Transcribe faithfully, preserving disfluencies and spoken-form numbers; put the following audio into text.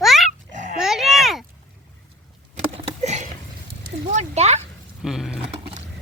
বোর্ডটা। হুম।